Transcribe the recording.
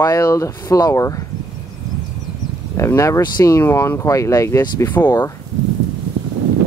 Wild flower. I've never seen one quite like this before.